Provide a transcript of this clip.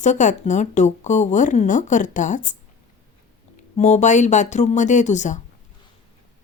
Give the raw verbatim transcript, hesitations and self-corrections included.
पुस्तकातनं डोकं वर न करताच, मोबाईल बाथरूममध्ये आहे तुझा.